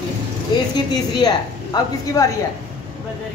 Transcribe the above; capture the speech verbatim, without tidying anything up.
इसकी तीसरी है। अब किसकी बारी है?